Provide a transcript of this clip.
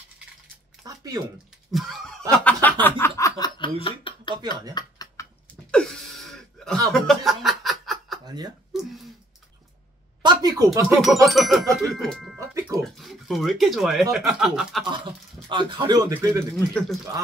빠삐용. 뭐지? 빠삐용 아니야? 아, 뭐지? 아니야? 빠삐코, 빠삐코, 빠삐코, 빠삐코. 왜 이렇게 좋아해? 빠삐코. 아, 가려운데 긁은 느낌이야.